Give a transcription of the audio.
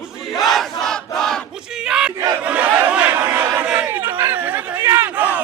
হুঁশিয়ার।